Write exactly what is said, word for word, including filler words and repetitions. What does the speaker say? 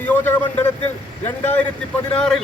നിയോജക മണ്ഡലത്തിൽ രണ്ടായിരത്തി പതിനാറിൽ.